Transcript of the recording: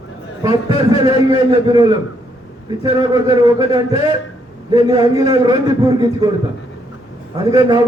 పత్తర్ సే లేంగే అని చెప్పిన వాళ్ళం. పిచ్చరా కొడతారు ఒకటంటే నేను నీ అంగిలాగా రెండు పూరికిచ్చి కొడతా. అందుకని నా.